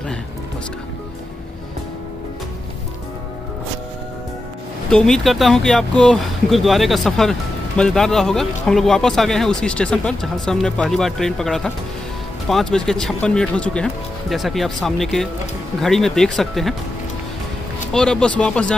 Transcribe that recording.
रहे हैं बस का। तो उम्मीद करता हूँ कि आपको गुरुद्वारे का सफ़र मज़ेदार रहा होगा। हम लोग वापस आ गए हैं उसी स्टेशन पर जहाँ से हमने पहली बार ट्रेन पकड़ा था। 5:56 हो चुके हैं, जैसा कि आप सामने के घड़ी में देख सकते हैं। और अब बस वापस जाना।